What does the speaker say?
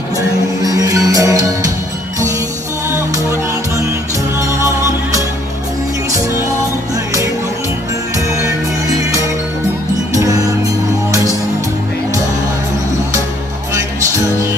Này cũng có một vầng trăng, nhưng sao thầy không đến? Những đêm mỏi sầu ánh trăng.